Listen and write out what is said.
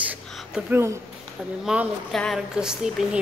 The room that my mom and dad are gonna sleep in here.